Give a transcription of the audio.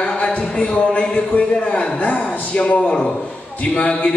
Atindĩho na irĩ kwĩgera thaa cia mohoro timangĩrĩ.